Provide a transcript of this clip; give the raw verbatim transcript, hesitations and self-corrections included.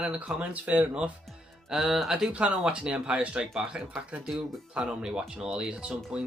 In the comments, fair enough. Uh, I do plan on watching The Empire Strikes Back. In fact, I do plan on rewatching all these at some point.